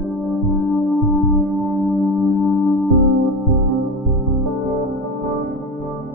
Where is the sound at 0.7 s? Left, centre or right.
Centre.